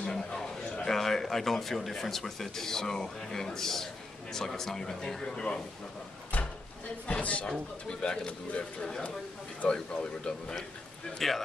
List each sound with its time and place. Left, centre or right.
0.0 s speech: centre
6.3 s a sound: left
7.1 s speech: left
7.4 s speech: left
8.3 s speech: left
9.6 s speech: left
11.1 s speech: centre